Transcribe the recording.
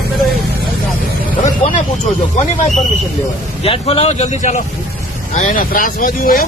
તમે કોને પૂછો છો? કોની પાસે પરમિશન લેવાની? ગેટ ખોલાવો, જલ્દી ચાલો. આ એના ત્રાસવાદીઓ.